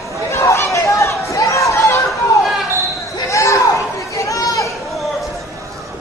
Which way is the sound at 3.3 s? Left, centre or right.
Left.